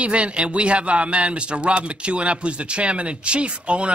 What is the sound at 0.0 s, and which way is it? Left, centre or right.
A man's voice, right.